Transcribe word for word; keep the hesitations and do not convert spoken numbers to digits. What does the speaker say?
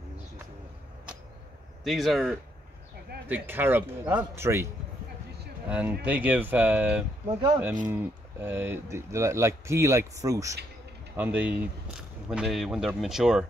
These are the carob tree, and they give uh, um, uh, the, the, like pea-like fruit on the when they when they're mature.